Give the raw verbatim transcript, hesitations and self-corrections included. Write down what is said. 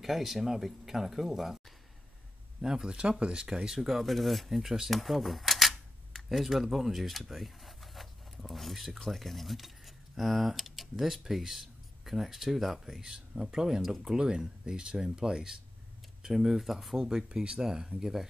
Case, it might be kinda cool that. Now for the top of this case, we've got a bit of an interesting problem. Here's where the buttons used to be, or used to click anyway. Uh, this piece connects to that piece. I'll probably end up gluing these two in place to remove that full big piece there and give